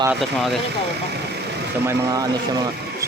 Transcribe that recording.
Sapatos mga guys. So may mga ano siya mga.